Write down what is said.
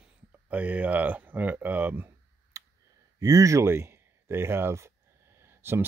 Usually they have some